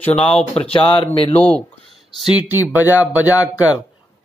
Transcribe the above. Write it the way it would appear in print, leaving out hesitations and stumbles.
चुनाव प्रचार में लोग सीटी बजा बजा कर।